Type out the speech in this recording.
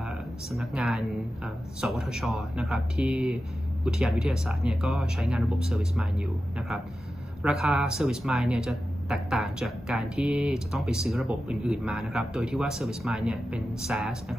สำนักงานสวทชนะครับที่อุทยานวิทยาศาสตร์เนี่ยก็ใช้งานระบบ ServiceMind อยู่นะครับ ราคา ServiceMind เนี่ยจะแตกต่างจากการที่จะต้องไปซื้อระบบอื่นๆมานะครับ โดยที่ว่า ServiceMind เนี่ยเป็น SaaS นะ